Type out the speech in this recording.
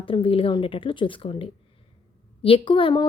వీలుగా ఉండేటట్లు చూసుకోండి. ఎక్కువ అమౌంట్.